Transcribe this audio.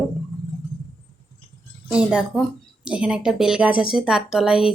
এই দেখো, এখানে একটা বেল গাছ আছে, তার তলায়।